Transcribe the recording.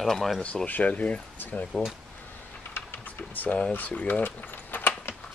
I don't mind this little shed here. It's kind of cool. Let's get inside, see what we got.